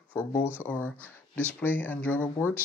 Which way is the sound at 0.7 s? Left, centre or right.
Left.